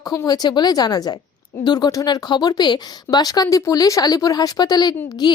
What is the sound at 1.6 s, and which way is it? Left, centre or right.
A woman's voice, left.